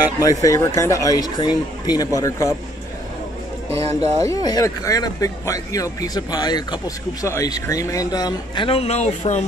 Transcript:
My favorite kind of ice cream, peanut butter cup. And yeah, I had a big pie, you know, piece of pie, a couple scoops of ice cream, and I don't know from